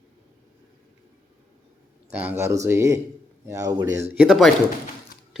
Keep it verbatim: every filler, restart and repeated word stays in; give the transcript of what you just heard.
कांगारूचं हे हे अवघड आहे. हे तर पाय ठेव.